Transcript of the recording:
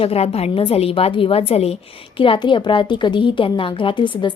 घरात भांडणं झाली, वादविवाद झाले की रात्री अपरात्री कधीही त्यांना घरातील सदस्य.